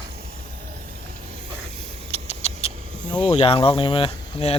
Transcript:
โอ้ยางล็อกนี่ไหมเนี่ย